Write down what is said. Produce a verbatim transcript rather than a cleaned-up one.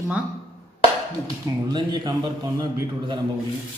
முள்ளங்கியை compare பண்ணால் beetroot தான் ரொம்ப பிடிக்கும்.